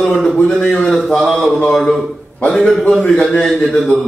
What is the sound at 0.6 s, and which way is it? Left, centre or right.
Speech, left.